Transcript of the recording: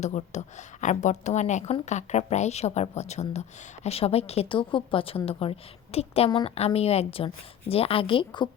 করতো। আর বর্তমানে এখন কাঁকড়া প্রায় সবার পছন্দ, আর সবাই খেতেও খুব পছন্দ করে। ঠিক তেমন আমিও একজন যে আগে খুব।